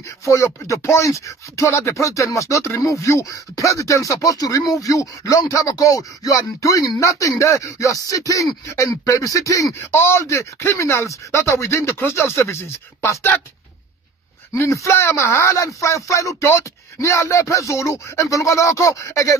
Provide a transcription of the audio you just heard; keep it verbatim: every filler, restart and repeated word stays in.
For your the points so that the president must not remove you. The president is supposed to remove you long time ago. You are doing nothing there. You are sitting and babysitting all the criminals that are within the correctional services. Bastard. Niflya mahala, nifly fly udoti, niyale phezulu. Emveni kwalokho eke.